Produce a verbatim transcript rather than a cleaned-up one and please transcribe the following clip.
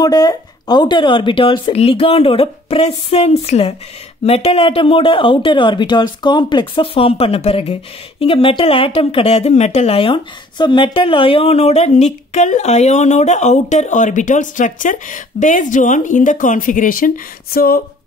Outer orbitals லிகாண்டோட பிரசன்ஸில் metal ஆட்டமோட outer orbitals காம்ப்ளெக்ஸை form பண்ண பிறகு இங்கே மெட்டல் ஆட்டம் கிடையாது, metal ion. So metal அயானோட nickel அயானோட outer orbital structure based on இந்த configuration. So.